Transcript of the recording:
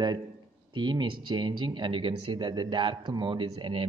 The theme is changing and you can see that the dark mode is enabled.